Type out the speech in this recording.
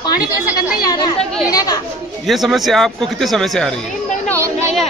पानी तो ऐसा गंदा ही आ रहा है पीने का। ये समस्या आपको कितने समय से आ रही है? 3 महीना हो गया।